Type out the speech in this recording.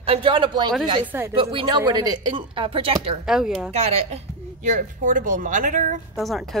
I'm drawing a blank, you guys, What does it say? But we know what it is. Projector. Oh, yeah. Got it. Your portable monitor. Those aren't